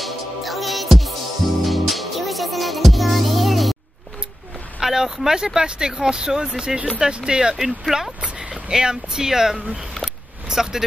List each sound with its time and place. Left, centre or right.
0.0 s music: centre
4.7 s speech: centre
7.5 s speech: centre
8.2 s speech: right